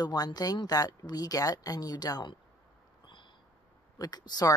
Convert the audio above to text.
The one thing that we get and you don't. Like, sorry.